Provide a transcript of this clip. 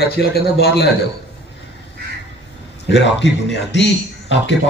कराची वाला कहता बाहर ले जाओ। अगर आपकी बुनियादी आपके पास।